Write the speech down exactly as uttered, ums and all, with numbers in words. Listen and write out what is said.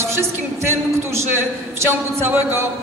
Wszystkim tym, którzy w ciągu całego